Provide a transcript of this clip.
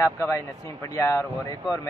आपका भाई नसीम पडियार और एक और।